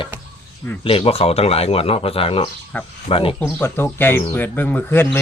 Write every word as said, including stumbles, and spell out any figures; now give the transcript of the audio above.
อืม เลขว่าเขาตั้งหลายงวดเนาะภาษาเนาะ ครับ บัดนี้ โอ้ผมก็ตกใจเปิดเบิ่งมือเคลื่อน